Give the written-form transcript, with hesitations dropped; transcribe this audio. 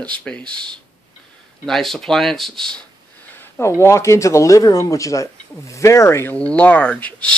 Space. Nice appliances. I'll walk into the living room, which is a very large,